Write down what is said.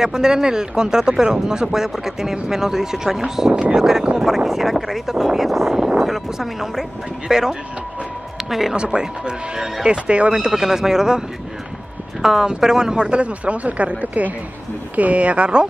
Voy a poner en el contrato, pero no se puede porque tiene menos de 18 años. Yo quería como para que hiciera crédito también, porque lo puse a mi nombre, pero no se puede. Obviamente porque no es mayor de edad. Pero bueno, ahorita les mostramos el carrito que agarró.